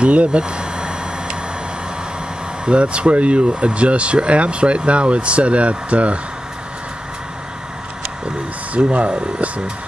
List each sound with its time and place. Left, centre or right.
0.0 s speech: right
0.4 s a sound: right
2.6 s speech: right
8.9 s speech: right